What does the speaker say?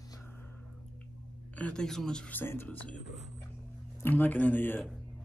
Yeah, thank you so much for staying through this video, bro. I'm not gonna end it yet.